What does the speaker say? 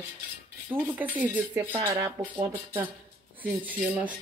Tudo que é serviço, separar por conta que tá sentindo as